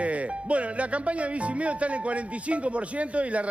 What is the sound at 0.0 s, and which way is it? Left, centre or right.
Speech, right.